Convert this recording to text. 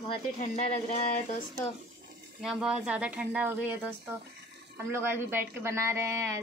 बहुत ही ठंडा लग रहा है दोस्तों, यहाँ बहुत ज़्यादा ठंडा हो गई है दोस्तों। हम लोग अभी बैठ के बना रहे हैं।